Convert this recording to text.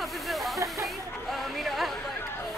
Happens a lot for me. I have like.